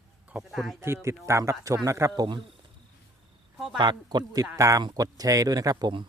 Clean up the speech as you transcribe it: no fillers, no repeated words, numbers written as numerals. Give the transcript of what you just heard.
ขอบคุณที่ติดตามรับชมนะครับผม ฝากกดติดตามกดแชร์ด้วยนะครับผม